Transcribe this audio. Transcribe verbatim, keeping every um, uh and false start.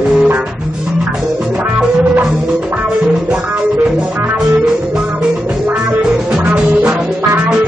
(no speech)